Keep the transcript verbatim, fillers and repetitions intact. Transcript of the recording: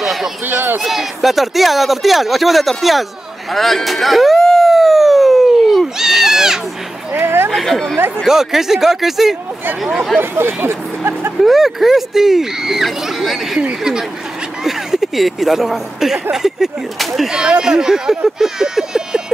Las tortillas. La tortilla, la tortilla. Watch out the tortillas. All right. Woo! Go, Christy, go, Christy. Woo, Christy. Está enojada.